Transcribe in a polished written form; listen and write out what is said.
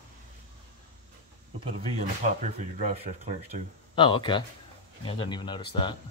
We put a V in the pipe here for your drive shaft clearance too. Oh, okay. Yeah, I didn't even notice that.